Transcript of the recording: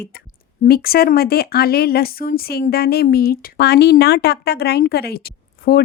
मिक्सरमध्ये आले, लसूण, शेंगदाणे, मीठ, पाणी न टाकता ग्राइंड करायचे.